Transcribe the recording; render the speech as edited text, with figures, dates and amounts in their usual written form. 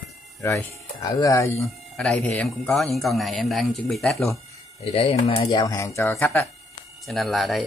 Rồi ở đây thì em cũng có những con này em đang chuẩn bị test luôn, thì để em giao hàng cho khách á, cho nên là đây.